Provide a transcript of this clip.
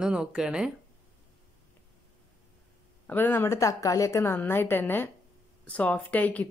നോക്കുകയാണ്. അപ്പോൾ നമ്മുടെ തക്കാളിയൊക്കെ നന്നായിട്ട് തന്നെ സോഫ്റ്റായി.